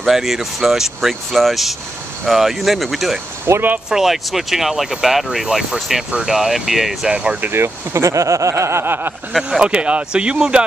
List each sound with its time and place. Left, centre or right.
0.0 s speech: centre
3.5 s speech: right
3.9 s speech: centre
7.1 s speech: right
7.5 s speech: right
8.8 s a sound: right
9.4 s speech: centre